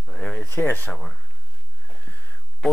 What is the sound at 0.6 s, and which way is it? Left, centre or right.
Speech, left.